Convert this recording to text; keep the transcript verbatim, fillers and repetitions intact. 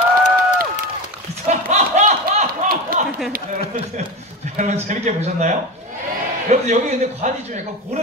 자, 여러분들, 여러분 재밌게 보셨나요? 네. 여러분들 여기 근데 관이 좀 약간 고래.